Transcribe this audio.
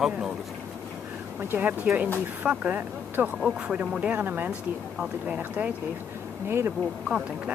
Nodig. Want je hebt hier in die vakken toch ook voor de moderne mens, die altijd weinig tijd heeft, een heleboel kant en klaar.